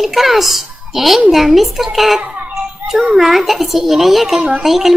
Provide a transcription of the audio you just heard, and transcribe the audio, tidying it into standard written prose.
الكراش عند مستر كات، ثم تأتي إلي كي أعطيك.